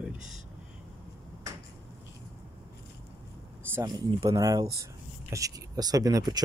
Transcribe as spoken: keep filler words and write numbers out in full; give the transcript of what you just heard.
Сам не понравился. Очки, особенно причем.